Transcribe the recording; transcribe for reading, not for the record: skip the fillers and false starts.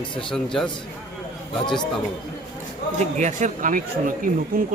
Session জাজ রাজেশ তামাং। যে গ্যাসের কানেকশন কি নতুন?